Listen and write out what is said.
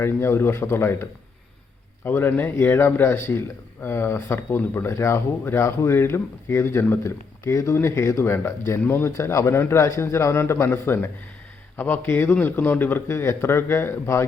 കഴിഞ്ഞ ഒരു വർഷത്തോളമായിട്ട്. അതുപോലെ തന്നെ ഏഴാം രാശിയിൽ സർപ്പവും നിൽപ്പുണ്ട്. രാഹു ഏഴിലും കേതു ജന്മത്തിലും. കേതുവിന് ഹേതു വേണ്ട. ജന്മം എന്ന് വെച്ചാൽ അവനവന്റെ രാശി എന്ന് വെച്ചാൽ അവനവന്റെ മനസ്സ് തന്നെ. അപ്പോൾ ആ കേതു നിൽക്കുന്നതുകൊണ്ട് ഇവർക്ക് എത്രയൊക്കെ